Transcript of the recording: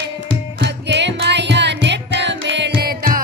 अगे माया नित मिलदा।